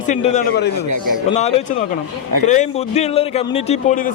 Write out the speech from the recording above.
ഉണ്ട് എന്നാണ് പറയുന്നത്. ഒന്ന് ആലോചിച്ച് നോക്കണം. ഇത്രയും ബുദ്ധിയുള്ള ഒരു കമ്മ്യൂണിറ്റി പോലും ഇത്.